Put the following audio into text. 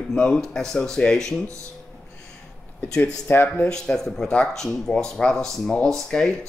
Mold associations to establish that the production was rather small-scale.